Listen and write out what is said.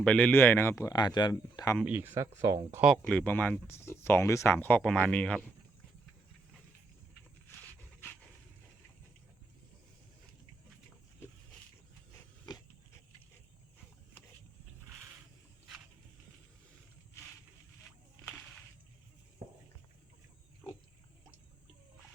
ไปเรื่อยๆนะครับอาจจะทำอีกสัก2คอกหรือประมาณ2หรือ3คอกประมาณนี้ครับ